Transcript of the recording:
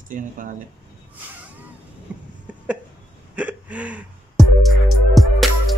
Tingnan pangalan.